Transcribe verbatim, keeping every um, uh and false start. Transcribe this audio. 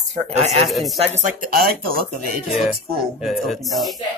I asked him because I just like the, I like the look of it. It just Yeah. looks cool. Yeah, It's opened up.